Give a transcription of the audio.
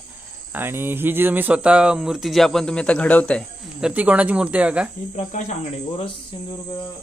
आणि ही जी तुम्ही स्वतः मूर्ती जी आपण तुम्ही आता घडवताय, तर ती कोणाची मूर्ती आहे का? ही प्रकाश आंगडे, ओरस सिंधुदुर्ग.